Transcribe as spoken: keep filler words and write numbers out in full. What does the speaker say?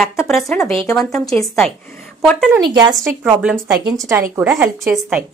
రక్త ప్రసరణ వేగవంతం చేస్తాయి. పొట్టలోని గ్యాస్ట్రిక్ ప్రాబ్లమ్స్ తగ్గించడానికి కూడా హెల్ప్ చేస్తాయి.